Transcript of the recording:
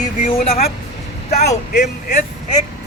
รีวิวนะครับ เจ้า MSX